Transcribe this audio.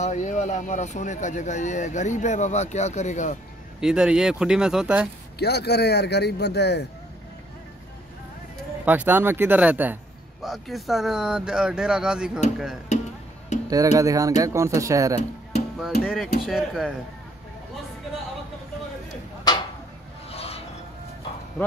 ये वाला हमारा सोने का जगह ये है। गरीब है बाबा, क्या करेगा। इधर ये खुडी में सोता है। क्या करे यार, गरीब बंदा है। पाकिस्तान में किधर रहता है? पाकिस्तान डेरा गाजी खान का है। डेरा गाजी खान का है, कौन सा शहर है? डेरे के शहर का है।